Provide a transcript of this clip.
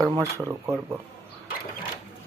কর্ম শুরু করব।